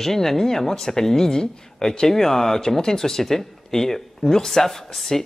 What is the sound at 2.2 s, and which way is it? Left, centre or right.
Speech, centre.